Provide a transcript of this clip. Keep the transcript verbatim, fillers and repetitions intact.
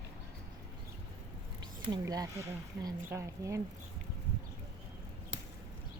Bismillahirrahmanirrahim.